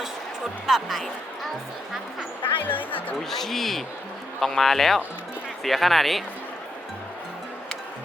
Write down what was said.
ชุดแบบไหน เอาสีพัดค่ะ ได้เลยค่ะ อุ้ยชี่ต้องมาแล้ว เสียขนาดนี้